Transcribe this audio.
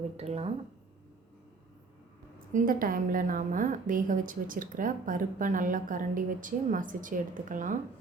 விட்டுடலாம். இந்த டைமில் நாம் வேக வச்சு வச்சுருக்கிற பருப்பை நல்லா கரண்டி வச்சு மசிச்சு எடுத்துக்கலாம்.